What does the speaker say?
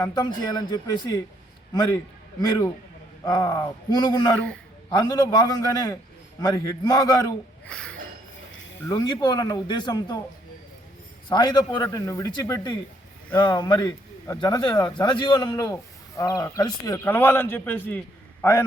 అంతం చేయాలని చెప్పేసి మరి మీరు పూనుకున్నారు. అందులో భాగంగానే మరి హిడ్మా గారు లొంగిపోవాలన్న ఉద్దేశంతో సాయుధ పోరాటాన్ని విడిచిపెట్టి మరి జనజీవనంలో కలవాలని చెప్పేసి ఆయన.